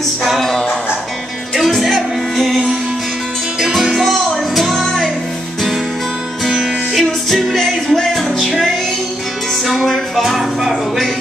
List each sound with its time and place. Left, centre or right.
0.2 s music: centre
6.4 s music: centre